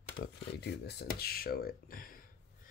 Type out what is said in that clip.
Hopefully do this and show it.